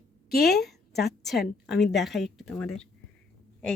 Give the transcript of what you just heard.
কে যাচ্ছেন আমি দেখাই একটু তোমাদের। এই।